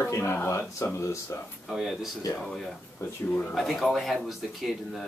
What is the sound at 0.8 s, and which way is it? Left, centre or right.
Speech, left.